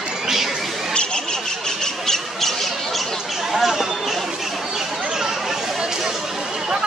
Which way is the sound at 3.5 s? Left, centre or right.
Centre.